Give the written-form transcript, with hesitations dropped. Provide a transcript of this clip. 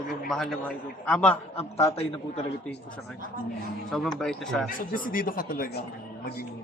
Mahal na mahal ko. Ama, ang tatay na po talaga tingin ko sa kanya. Sobrang bait niya sa akin. So, desidido ka talagang maging